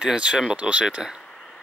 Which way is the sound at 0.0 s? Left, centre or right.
Right.